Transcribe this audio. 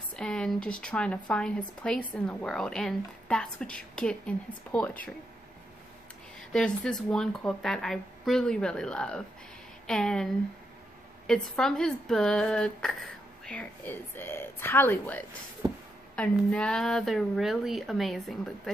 And just trying to find his place in the world, and that's what you get in his poetry. There's this one quote that I really, really love, and it's from his book, where is it? Hollywood. Another really amazing book that